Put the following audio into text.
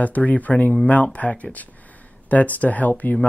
3D printing mount package. That's to help you